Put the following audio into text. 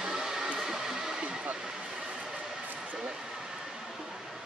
Select.